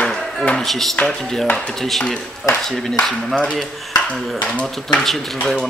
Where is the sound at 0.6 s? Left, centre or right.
Centre.